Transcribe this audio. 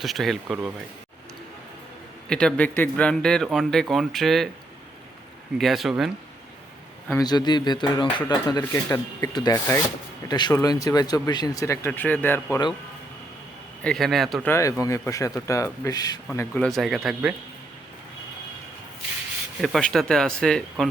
যথেষ্ট হেল্প করবো ভাই। এটা বেকটেক ব্র্যান্ডের on deck on tray gas oven. আমি যদি ভেতরের অংশটা আপনাদেরকে একটু দেখাই, এটা 16 ইঞ্চি বাই 24 ইঞ্চির একটা ট্রে দেওয়ার পরেও এখানে এতটা এবং এপাশে এতটা বেশ অনেকগুলো জায়গা থাকবে। এ পাশটাতে আছে।